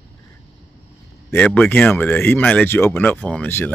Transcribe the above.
They'll book him, but he might let you open up for him and shit.